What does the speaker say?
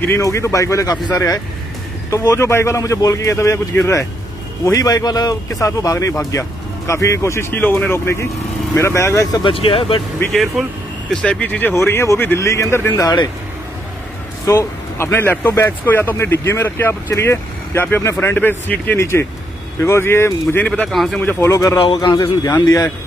Green होगी तो bike वाले काफ़ी सारे आए। तो वो जो बाइक वाला मुझे बोल के गया था भैया कुछ गिर रहा है, वही बाइक वाला के साथ वो भागने भाग गया। काफ़ी कोशिश की लोगों ने रोकने की, मेरा बैग वैग सब बच गया है, but be careful, इस टाइप की चीज़ें हो रही हैं, वो भी दिल्ली के अंदर दिन दहाड़े। सो अपने लैपटॉप बैग्स को या तो अपने डिग्गी में रख के आप चलिए, या फिर अपने फ्रंट पे सीट के नीचे, because ये मुझे नहीं पता कहाँ से मुझे फॉलो कर रहा होगा, कहाँ से इसने ध्यान दिया है।